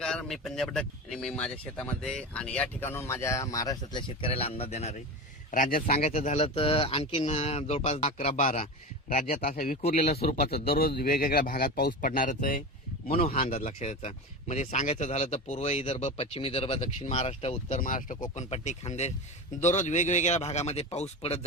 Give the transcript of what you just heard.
नमस्कार, मी पंजाब डख आणि मी माझ्या शेतामध्ये आणि या ठिकाणून माझ्या महाराष्ट्रातल्या शेतकऱ्याला अंदाज देणार आहे. राज्यात सांगायचं झालं तर आणखीन जवळपास 11-12 राज्यात असं विखुरलेल्या स्वरूपाचं दररोज वेगवेगळ्या भागात पाऊस पडणारच आहे, म्हणून हा अंदाज लक्षात यायचा. म्हणजे सांगायचं झालं तर पूर्व विदर्भ, पश्चिम विदर्भ, दक्षिण महाराष्ट्र, उत्तर महाराष्ट्र, कोकणपट्टी, खानदेश दररोज वेगवेगळ्या भागामध्ये पाऊस पडत.